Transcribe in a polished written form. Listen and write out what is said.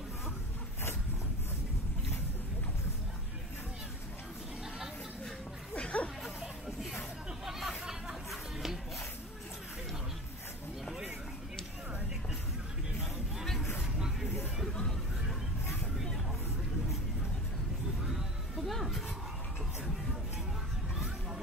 Trop bien.